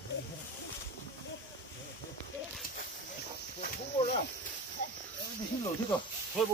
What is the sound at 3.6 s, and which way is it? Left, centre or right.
Snake, left.